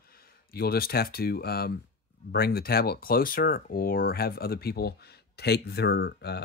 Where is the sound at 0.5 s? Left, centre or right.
Left.